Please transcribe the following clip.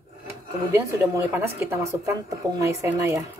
Kemudian sudah mulai panas, kita masukkan tepung maizena ya.